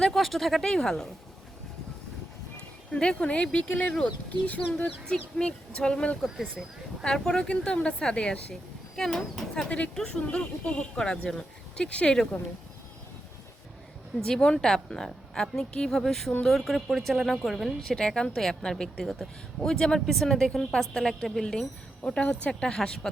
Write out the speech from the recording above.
কষ্ট থাকাটাই ভালো। দেখুন এই বিকেলের রোদ কি সুন্দর চিকমিক ঝলমল করতেছে, তারপরেও কিন্তু আমরা ছাদে আসি কেন? ছাদের একটু সুন্দর উপভোগ করার জন্য। ঠিক সেই রকমই জীবনটা আপনার, আপনি কিভাবে সুন্দর করে পরিচালনা করবেন সেটা একান্তই আপনার ব্যক্তিগত। ওই যে আমার পিছনে দেখুন পাঁচতলা একটা বিল্ডিং, ওটা হচ্ছে একটা হাসপাতাল।